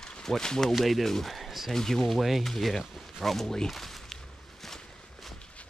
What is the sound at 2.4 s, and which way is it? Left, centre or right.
Speech, centre.